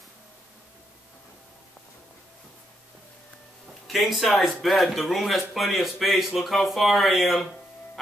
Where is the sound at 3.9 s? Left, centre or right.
Centre.